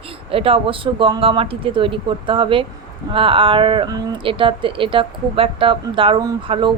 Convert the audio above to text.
এটা অবশ্য গঙ্গা মাটিতে তৈরি করতে হবে। আর এটা খুব একটা দারুণ ভালো।